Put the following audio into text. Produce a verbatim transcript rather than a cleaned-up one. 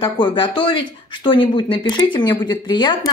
Такое готовить. Что-нибудь напишите, мне будет приятно.